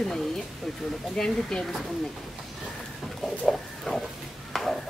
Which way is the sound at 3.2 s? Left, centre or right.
Centre.